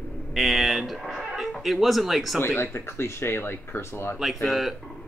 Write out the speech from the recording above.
And it wasn't like something... Wait, like the cliche, like, curse a lot thing? Like The...